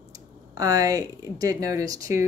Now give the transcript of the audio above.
I did notice too